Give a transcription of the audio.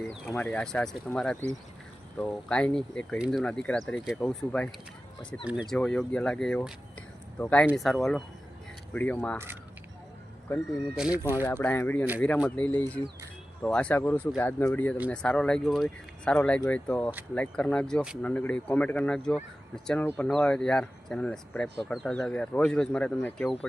અમારી આશા છે તમારાથી. તો કાંઈ નહીં, એક હિન્દુના દીકરા તરીકે કહું છું ભાઈ, પછી તમને જેવો યોગ્ય લાગે એવો. તો કાંઈ નહીં, સારું હાલો, વિડીયોમાં કન્ટિન્યુ તો નહીં, પણ હવે આપણે અહીંયા વિડીયોને વિરામ જ લઈ લઈએ છીએ. તો આશા કરું છું કે આજનો વિડીયો તમને સારો લાગ્યો હોય. સારો લાગ્યો હોય તો લાઈક કરી નાખજો, નાનકડી કોમેન્ટ કરી નાખજો અને ચેનલ ઉપર નવા હોય તો યાર ચેનલને સબસ્ક્રાઈબ તો કરતા જાવ યાર. રોજ રોજ મારે તમને કહેવું પડે.